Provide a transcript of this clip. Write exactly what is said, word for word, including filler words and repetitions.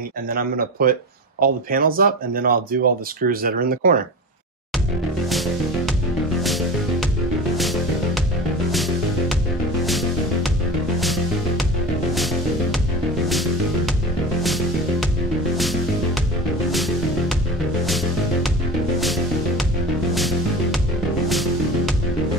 And then I'm gonna put all the panels up, and then I'll do all the screws that are in the corner.